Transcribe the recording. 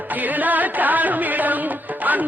திருநாள் காணும் இடம்.